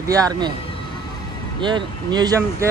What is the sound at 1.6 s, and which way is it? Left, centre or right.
Speech, centre.